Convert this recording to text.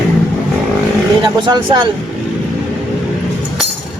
Hindi na busalsal.